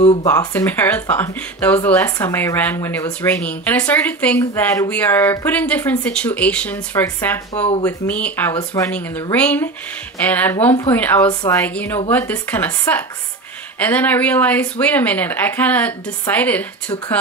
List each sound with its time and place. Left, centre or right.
0.0 s speech: left
0.3 s speech: centre
7.5 s speech: left
7.8 s speech: centre